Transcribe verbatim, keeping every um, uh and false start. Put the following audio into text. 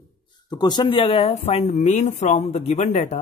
तो क्वेश्चन दिया गया है, find mean from the given data.